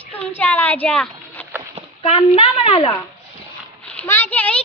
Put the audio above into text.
तुमचा राजा. कांदा म्हणाला, माझे.